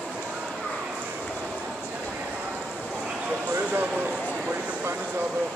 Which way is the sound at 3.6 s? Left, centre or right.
Right.